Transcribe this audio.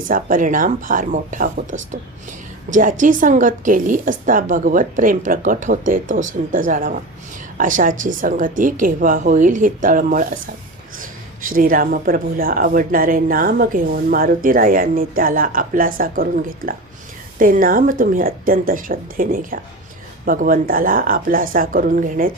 परिणाम फार मोठा होत असतो. ज्याची संगत केली असता भगवत प्रेम प्रकट होते तो संत जाणावा. अशाची संगती केव्हा होईल ही तळमळ असावी. श्रीरामप्रभूला आवडणारे नाम घेऊन मारुतीरायांनी त्याला आपलासा करून घेतला. ते नाम तुम्ही अत्यंत श्रद्धेने घ्या. भगवंताला आपलासा करून घेणे.